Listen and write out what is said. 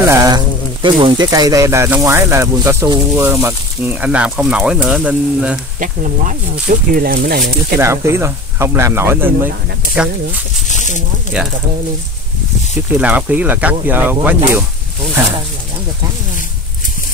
Là cái vườn trái cây đây là năm ngoái là vườn cao su mà anh làm không nổi nữa nên cắt năm ngoái, trước khi làm cái này nè, trước khi làm áp khí thôi, không làm nổi nên mới cắt. Dạ. Trước khi làm áp khí là cắt do quá nhiều.